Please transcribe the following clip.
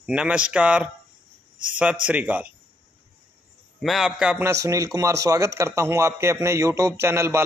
नमस्कार, सत श्री अकाल। मैं आपका अपना सुनील कुमार स्वागत करता हूं आपके अपने YouTube channel.